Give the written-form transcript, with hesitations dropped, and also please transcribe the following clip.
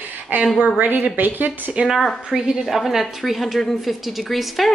And we're ready to bake it in our preheated oven at 350 degrees Fahrenheit.